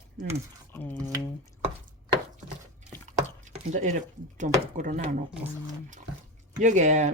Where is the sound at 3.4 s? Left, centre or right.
Right.